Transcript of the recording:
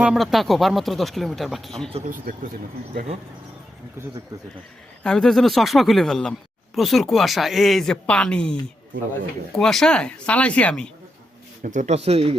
আমরা তাকোপ আর মাত্র 10 কিলোমিটার বাকি। আমি তো কিছু দেখতেছি না, দেখো আমি কিছু দেখতেছি না। আমি তো জন্য চশমা খুলে ফেললাম। প্রচুর কুয়াশা, এই যে পানি কুয়াশায় চালাইছি আমি। কিন্তু এটা হচ্ছে।